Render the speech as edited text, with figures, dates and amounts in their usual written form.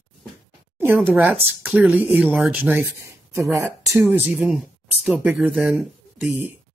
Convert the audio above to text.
You know, the Rat's clearly a large knife. The Rat 2 is even still bigger than the